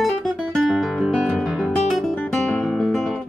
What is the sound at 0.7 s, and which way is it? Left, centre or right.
Music, centre.